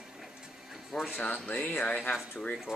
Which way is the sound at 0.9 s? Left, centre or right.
Centre.